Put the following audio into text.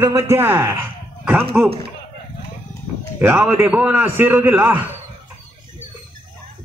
ಮಧ್ಯೆ ಗಂಗು, ಯಾವುದೇ ಬೋನಸ್ ಇರುವುದಿಲ್ಲ.